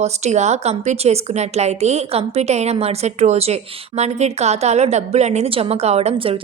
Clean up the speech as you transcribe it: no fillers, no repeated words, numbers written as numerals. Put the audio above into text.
ఫాస్ట్గా కంప్లీట్ చేసుకున్నట్లయితే కంప్లీట్ అయిన మరుసటి రోజే మనకి ఖాతాలో డబ్బులు అనేది జమ కావడం జరుగుతుంది.